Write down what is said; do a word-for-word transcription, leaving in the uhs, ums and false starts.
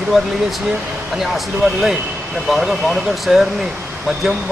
આશીર્વાદ લઈએ છીએ અને આશીર્વાદ લઈ અને ભાવનગર ભાવનગર શહેરની મધ્યમ.